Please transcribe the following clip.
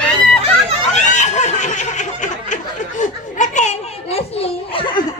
Raquel, Leslie.